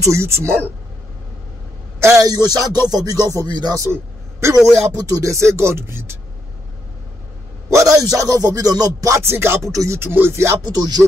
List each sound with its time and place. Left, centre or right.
0.0 s speech: right
2.0 s a sound: right
2.2 s speech: right
3.9 s a sound: right
4.6 s speech: right
7.7 s speech: right
9.2 s speech: right
10.7 s speech: right